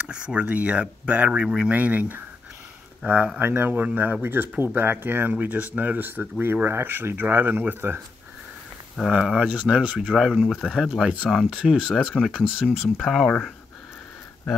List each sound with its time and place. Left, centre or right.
0.1 s speech: centre
9.1 s speech: centre